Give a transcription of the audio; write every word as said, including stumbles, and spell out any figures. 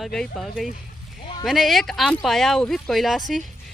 पा गई पा गई। मैंने एक आम पाया, वो भी कोयलासी।